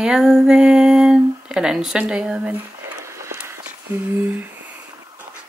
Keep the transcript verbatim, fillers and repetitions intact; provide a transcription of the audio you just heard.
Advent, eller anden søndag i advent. Mm.